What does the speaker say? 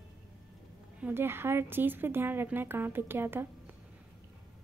मुझे हर चीज़ पे ध्यान रखना है कहाँ पे क्या था।